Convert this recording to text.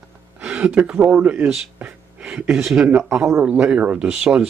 The corona is in the outer layer of the sun.